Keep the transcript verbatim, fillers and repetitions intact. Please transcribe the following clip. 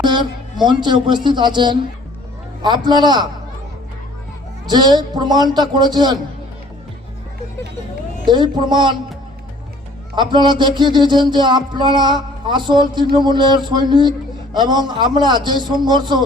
মঞ্চে উপস্থিত আছেন। আপনারা যে প্রমাণটা করেছেন, এই প্রমাণ আপনারা দেখিয়ে দিয়েছেন যে আপনারা আসল তৃণমূলের সৈনিক এবং আমরা যে সংঘর্ষ।